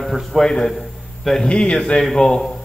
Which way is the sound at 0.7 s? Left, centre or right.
Centre.